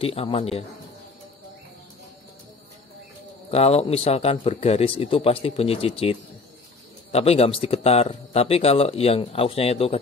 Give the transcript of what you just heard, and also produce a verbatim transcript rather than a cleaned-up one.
Jadi aman ya. Kalau misalkan bergaris itu pasti bunyi cicit, tapi nggak mesti getar. Tapi kalau yang ausnya itu